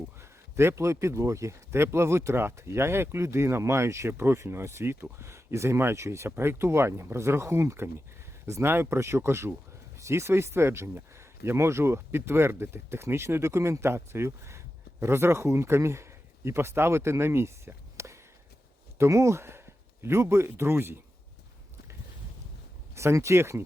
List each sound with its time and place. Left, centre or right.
0.2 s a man's voice: right
23.0 s speech: right